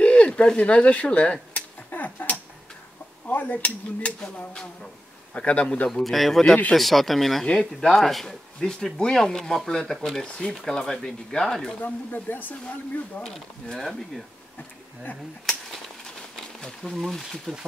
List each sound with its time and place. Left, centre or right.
0.0 s speech: left
1.5 s a sound: left
3.3 s speech: left
5.3 s a man's voice: left
5.9 s speech: centre
11.8 s speech: left
13.3 s speech: centre
16.9 s speech: centre